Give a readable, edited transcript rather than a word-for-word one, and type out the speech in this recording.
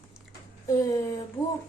Bu.